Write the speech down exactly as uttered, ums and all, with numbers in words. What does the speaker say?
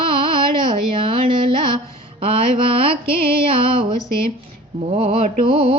યણલા આવ્યા કે આવશે મોટું.